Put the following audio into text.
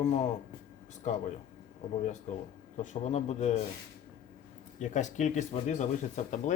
З кавою обов'язково. То що воно буде, якась кількість води залишиться в таблетці.